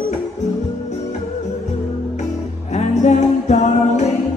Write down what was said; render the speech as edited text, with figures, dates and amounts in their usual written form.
And then, darling.